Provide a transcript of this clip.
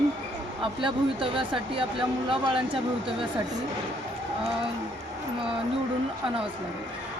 आपल्या भवितव्यासाठी, आपल्या मुलाबाळांच्या भवितव्यासाठी निवडून आणावंच लागेल.